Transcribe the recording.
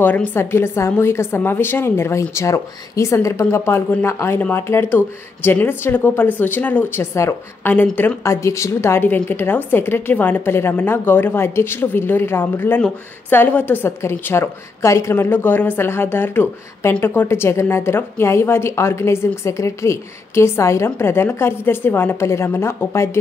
Forum సభ్యుల సామూహిక సమావేశాన్ని నిర్వహించారు. ఈ సందర్భంగా పాల్గొన్న ఆయన మాట్లాడుతూ జర్నలిస్టులకు పలు సూచనలు చేశారు. అనంతరం అధ్యక్షులు దాడి వెంకటరావు, సెక్రటరీ వానపల్లి రమణ, గౌరవ అధ్యక్షులు విల్లూరి రాముడులను శాలువాతో సత్కరించారు. కార్యక్రమంలో గౌరవ సలహాదారుడు పెంటకోట జగన్నాథరావు, న్యాయవాది organising secretary K Sairam, ప్రధాన కార్యదర్శి వానపల్లి రమణ, ఉపాధ్యక్షులు.